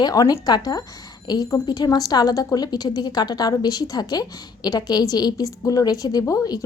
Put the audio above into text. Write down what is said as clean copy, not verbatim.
অনেক কাটা, এইরকম পিঠের মাছটা আলাদা করলে পিঠের দিকে কাটাটা আরও বেশি থাকে। এটাকে এই যে এই পিসগুলো রেখে দেবো।